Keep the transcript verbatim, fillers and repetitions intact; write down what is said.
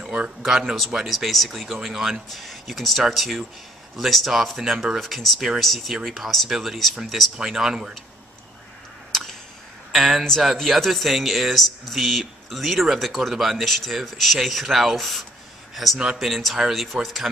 Or God knows what is basically going on. You can start to list off the number of conspiracy theory possibilities from this point onward. And uh, the other thing is the leader of the Cordoba Initiative, Sheikh Rauf, has not been entirely forthcoming.